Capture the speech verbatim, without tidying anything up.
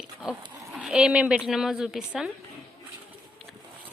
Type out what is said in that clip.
ఏమేమి పెట్టినామో చూపిస్తాం.